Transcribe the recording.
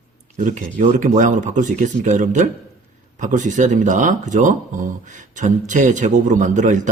요렇게 모양으로 바꿀 수 있겠습니까, 여러분들? 바꿀 수 있어야 됩니다. 그죠? 전체 제곱으로 만들어.